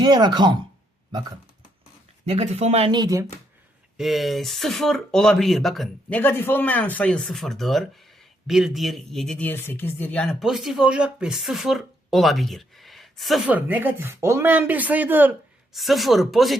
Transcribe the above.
Rakam. Bakın. Negatif olmayan neydi? Sıfır olabilir. Bakın. Negatif olmayan sayı sıfırdır. 1'dir, 7'dir, 8'dir. Yani pozitif olacak ve sıfır olabilir. Sıfır negatif olmayan bir sayıdır. Sıfır pozitif.